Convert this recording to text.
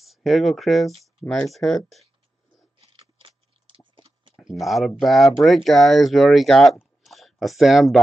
Here you go, Chris. Nice hit. Not a bad break, guys. We already got a Sam.